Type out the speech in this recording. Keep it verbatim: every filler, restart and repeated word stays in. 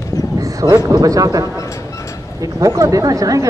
Shot को बचाकर एक मौका देना चाहेंगे।